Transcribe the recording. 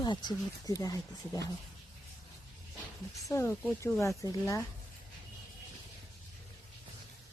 গাছে ভর্তি দেখাইতেছে, দেখো, দেখছো কচু গাছ এগুলা।